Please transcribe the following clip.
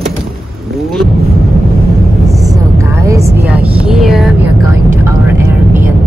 So guys, we are here. We are going to our Airbnb.